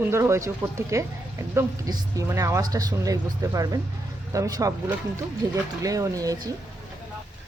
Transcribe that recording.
সুন্দর হয়েছে উপর থেকে, একদম ক্রিস্পি, মানে আওয়াজটা শুনলেই বুঝতে পারবেন। তো আমি সবগুলো কিন্তু ভেজে তুলেও নিয়েছি।